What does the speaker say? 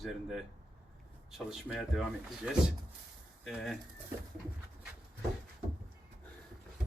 Üzerinde çalışmaya devam edeceğiz.